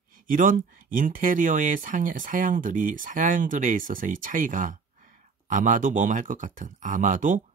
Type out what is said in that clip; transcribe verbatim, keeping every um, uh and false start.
이런 인테리어의 사양들이 사양들에 있어서 이 차이가 아마도 뭐뭐 할 것 같은, 아마도.